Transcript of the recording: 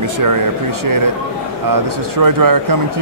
Sherry. I appreciate it. This is Troy Dreier coming to